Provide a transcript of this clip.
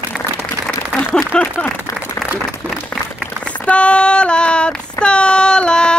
100 lat, 100 lat.